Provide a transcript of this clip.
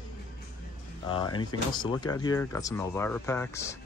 Anything else to look at here? Got some Elvira packs.